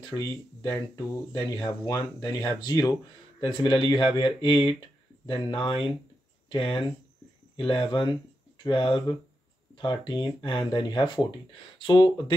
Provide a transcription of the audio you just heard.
3, then 2, then you have 1, then you have 0. Then similarly you have here 8, then 9, 10, 11, 12, 13, and then you have 14. So this